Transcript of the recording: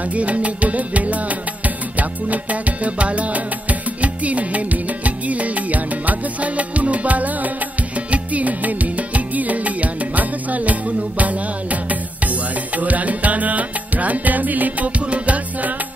නගින්නේ ගොඩ වෙලා දකුණු පැත්ත බලා ඉතින් හෙමින් ඉගිල්ලියන් මග සලකුණු බලා ඉතින් හෙමින් ඉගිල්ලියන් මග සලකුණු බලාලා රුවන් තොරන් තනා රන් තැඹිලි පොකුරු ගසා.